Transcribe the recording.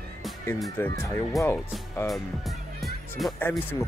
in the entire world. So not every single